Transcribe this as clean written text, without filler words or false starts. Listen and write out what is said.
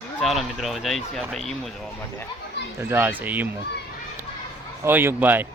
ચાલો મિત્રો, હવે જઈએ છીએ આપણે ઈમુ જોવા માટે. તો જો આ છે ઈમુ. ઓ યુગભાઈ.